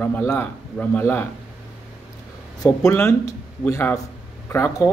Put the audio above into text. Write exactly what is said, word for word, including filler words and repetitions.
Ramallah, Ramallah. For Poland, we have Krakow.